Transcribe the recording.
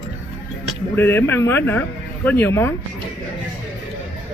Một địa điểm ăn mới nữa, có nhiều món.